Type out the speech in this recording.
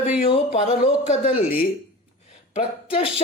ಪರಲೋಕದಲ್ಲಿ ಪ್ರತ್ಯಕ್ಷ.